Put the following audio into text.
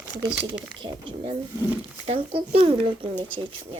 두 개씩 이렇게 해주면 일단 꾹꾹 눌러주는 게 제일 중요해요.